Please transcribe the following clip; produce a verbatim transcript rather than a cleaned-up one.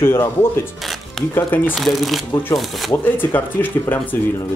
И работать, и как они себя ведут в ручонках. Вот эти картишки прям цивильно ведут.